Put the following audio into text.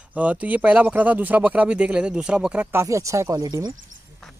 तो ये पहला बकरा था, दूसरा बकरा भी देख लेते हैं। दूसरा बकरा काफ़ी अच्छा है क्वालिटी में।